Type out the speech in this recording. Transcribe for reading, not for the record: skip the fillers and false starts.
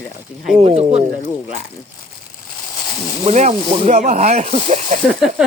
แล้วสิให้หมดทุกคนละลูกหลาน มื้อแลงผมเรือมาหาย